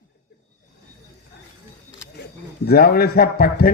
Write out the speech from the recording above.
ज्यावेळेस ह्या पठ्ठ्या.